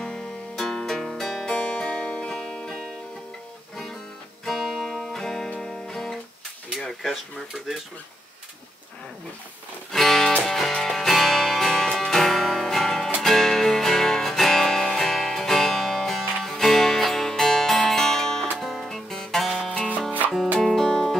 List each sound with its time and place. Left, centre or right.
0.0 s music: centre
1.5 s music: left
4.5 s music: centre
6.9 s pigeon: centre
9.9 s music: centre
20.7 s music: centre